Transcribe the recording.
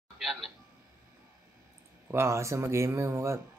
කියන්න. ඔයා ආසම ගේම් එක මොකක්ද?